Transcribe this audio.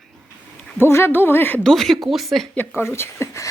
Бо вже довгі, довгі коси, як кажуть.